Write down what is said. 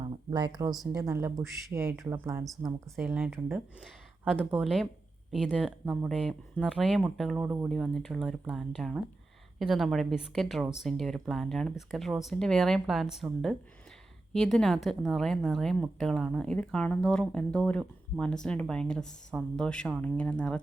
Black റോസിന്റെ നല്ല ബുഷിയായിട്ടുള്ള plants നമുക്ക് സെയിലിനായിട്ടുണ്ട്. അതുപോലെ ഇത് നമ്മുടെ നിറയെ മുട്ടകളോട് കൂടി വന്നിട്ടുള്ള ഒരു പ്ലാന്റാണ്. ഇത് നമ്മുടെ ബിസ്ക്കറ്റ് റോസിന്റെ ഒരു പ്ലാന്റാണ്. ബിസ്ക്കറ്റ് റോസിന്റെ വേറെയും പ്ലാന്റ്സ് ഉണ്ട്. ഇതിനകത്ത് നിറയെ നിറയെ മുട്ടകളാണ്. ഇത് കാണുന്തോറും എന്തോ ഒരു മനസ്സിനൊരു ഭയങ്കര സന്തോഷമാണ്. ഇങ്ങനെ.